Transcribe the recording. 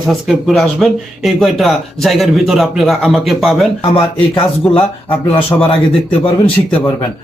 Subscribe করে আসবেন। এই কয়টা জায়গার ভিতরে আপনারা আমাকে পাবেন। আমার এই কাজগুলা আপনারা সবার আগে দেখতে পারবেন, শিখতে পারবেন।